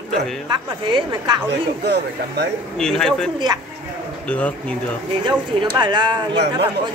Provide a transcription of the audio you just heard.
Bác bảo thế mày cạo đi. Nhìn hay phết. Không đẹp. Được, nhìn được. Để đâu thì nó bảo là người ta bảo có.